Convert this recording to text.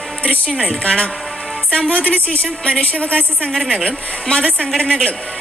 ദൃശ്യങ്ങളിൽ കാണാം. സംഭവത്തിന് ശേഷം മനുഷ്യാവകാശ സംഘടനകളും മതസംഘടനകളും.